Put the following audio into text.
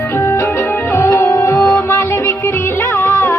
ओ माल विक्रीला.